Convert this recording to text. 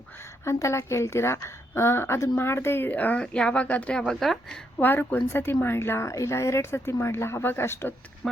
ಅಂತೆಲ್ಲ ಕೇಳ್ತೀರಾ. ಅದನ್ನು ಮಾಡದೆ ಯಾವಾಗಾದರೆ ಆವಾಗ ವಾರಕ್ಕೆ ಒಂದು ಸತಿ ಮಾಡಲಾ, ಇಲ್ಲ ಎರಡು ಸತಿ ಮಾಡಲಾ, ಆವಾಗ ಅಷ್ಟೊತ್ತು.